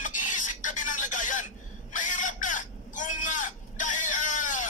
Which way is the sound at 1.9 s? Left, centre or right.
Left.